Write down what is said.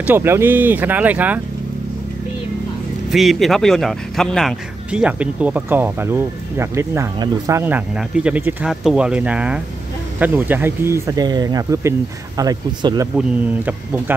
จบแล้วนี่คณะอะไรคะ ฟิล์มค่ะ ฟิล์มเป็นภาพยนตร์เหรอทำหนังพี่อยากเป็นตัวประกอบอะลูกอยากเล่นหนังอะหนูสร้างหนังนะพี่จะไม่คิดค่าตัวเลยนะ ถ้าหนูจะให้พี่แสดงอะเพื่อเป็นอะไรกุศลบุญกับวงการ